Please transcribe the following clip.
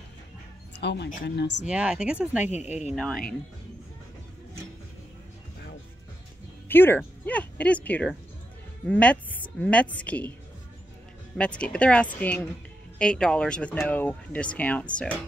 Oh my goodness. Yeah, I think it says 1989. Wow. Pewter. Yeah, it is pewter. Metski. But they're asking $8 with no discount, so.